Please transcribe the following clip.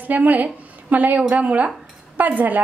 असल्यामुळे मला एवढा मुळा बास झाला.